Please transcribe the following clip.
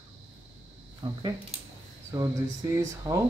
Okay, so this is how